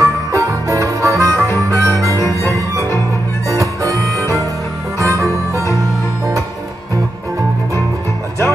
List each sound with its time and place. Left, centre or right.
0.0 s music: right
1.3 s harmonica: left
1.7 s harmonica: right
2.1 s harmonica: left
3.4 s harmonica: right
4.9 s music: right